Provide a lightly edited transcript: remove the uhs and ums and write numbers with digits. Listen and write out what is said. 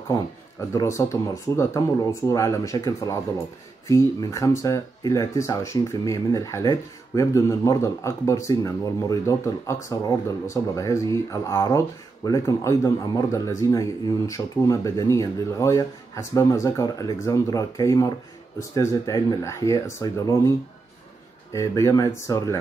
أرقام الدراسات المرصودة تم العثور على مشاكل في العضلات في من 5 إلى 29% من الحالات، ويبدو أن المرضى الأكبر سنا والمريضات الأكثر عرضة للإصابة بهذه الأعراض، ولكن أيضا المرضى الذين ينشطون بدنيا للغاية حسبما ذكر ألكسندرا كايمر أستاذة علم الأحياء الصيدلاني بجامعة سارلاند.